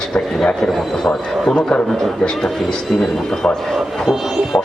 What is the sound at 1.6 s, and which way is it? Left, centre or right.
Speech, left.